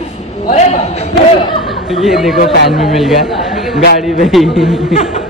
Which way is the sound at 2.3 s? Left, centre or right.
Left.